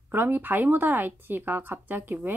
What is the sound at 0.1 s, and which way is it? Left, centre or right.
Speech, right.